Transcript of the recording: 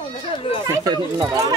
No.